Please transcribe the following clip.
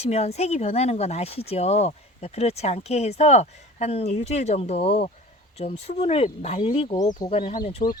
색이 변하는 건 아시죠? 그러니까 그렇지 않게 해서 한 일주일 정도 좀 수분을 말리고 보관을 하면 좋을.